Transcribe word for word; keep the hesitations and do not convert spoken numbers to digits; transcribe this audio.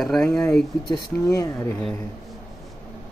कर रहा है यहाँ एक भी चेस्ट नहीं है। अरे है है।